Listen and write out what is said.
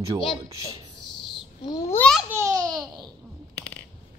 George. Yep, it's ready.